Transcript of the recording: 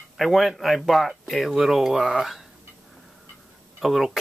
I went and I bought a little